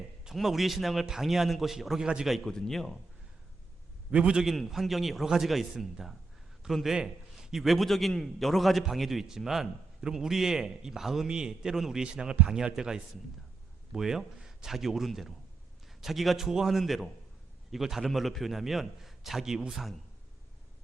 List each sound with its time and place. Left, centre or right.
0.3 s a man's voice: centre
2.4 s a man's voice: centre
4.1 s a man's voice: centre
4.5 s a man's voice: centre